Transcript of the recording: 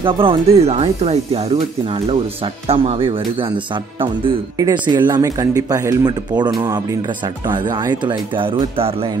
அதுக்கப்புறம் வந்து இது 1964 ஒரு சட்டமாகவே வருது. அந்த சட்டம் வந்து ரைடர்ஸ் எல்லாமே கண்டிப்பாக ஹெல்மெட் போடணும் அப்படின்ற சட்டம். அது 1966.